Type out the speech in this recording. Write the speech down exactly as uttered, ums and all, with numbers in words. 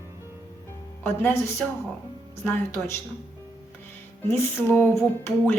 Одне з усього знаю точно. Ні слово пуля.